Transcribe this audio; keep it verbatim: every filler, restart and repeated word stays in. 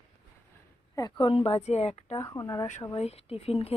এখন বাজে একটা, ওনারা সবাই টিফিন খেয়ে।